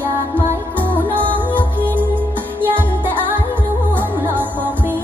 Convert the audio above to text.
อยากหมายคู่น้องยุพิน ยันแต่อายลวงหลอกบอกปี